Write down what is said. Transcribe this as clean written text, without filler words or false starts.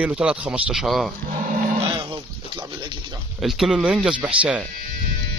كيلو 3 15. اهو اطلع بالعجل كده. الكيلو اللي ينجز بحساب.